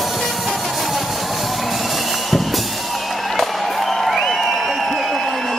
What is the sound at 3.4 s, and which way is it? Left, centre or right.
Music, centre.